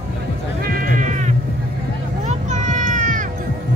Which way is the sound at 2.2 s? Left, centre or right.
Right.